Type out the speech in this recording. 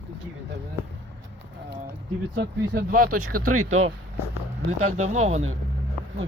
Який він там? 952.3, то не так давно вони. Ну,